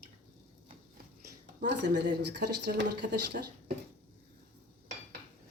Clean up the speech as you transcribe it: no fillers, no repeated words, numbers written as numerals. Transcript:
Malzemelerimizi karıştıralım arkadaşlar.